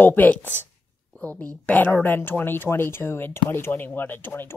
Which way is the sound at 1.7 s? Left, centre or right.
Left.